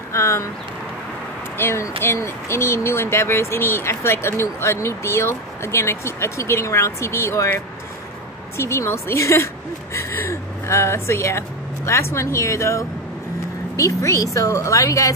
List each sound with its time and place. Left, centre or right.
0.1 s speech: left
1.6 s speech: left
8.5 s a woman's voice: left